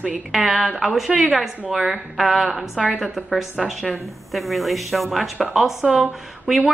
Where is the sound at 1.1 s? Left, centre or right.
Right.